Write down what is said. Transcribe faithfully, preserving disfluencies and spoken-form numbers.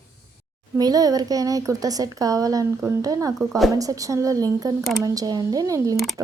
మీలో ఎవరికైనా ఈ కుర్తా సెట్ కావాలనుకుంటే నాకు కామెంట్ సెక్షన్లో లింక్ అని కామెంట్ చేయండి, నేను లింక్.